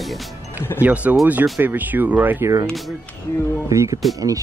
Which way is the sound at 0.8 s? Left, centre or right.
Right.